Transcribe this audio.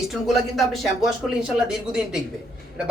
স্টোনগুলো কিন্তু আপনি shampoo wash করলে ইনশাল্লাহ দীর্ঘদিন টিকবে। এটা।